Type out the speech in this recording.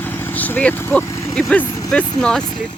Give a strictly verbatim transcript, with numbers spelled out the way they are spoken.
Швидко і без, без наслідків.